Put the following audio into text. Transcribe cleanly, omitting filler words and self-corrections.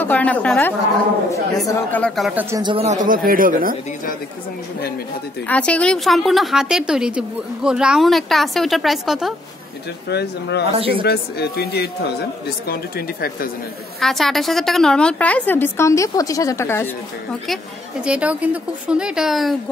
করেন আপনারা। Natural colour, কালারটা চেঞ্জ হবে না অথবা ফেড হবে না। এদিকে যা দেখতেছেন সব হ্যান্ডমেড, হাতে তৈরি। আচ্ছা, এগুলি সম্পূর্ণ হাতের তৈরি। যে রাউন্ড একটা আছে, ওইটার প্রাইস কত? এটার প্রাইস আমরা asking price 28,000, ডিসকাউন্টে 25,000 আসবে। আচ্ছা, 28,000 টাকা normal price, discount দিয়ে 25,000 টাকা আসবে। ওকে, যে এটাও কিন্তু খুব সুন্দর, এটা।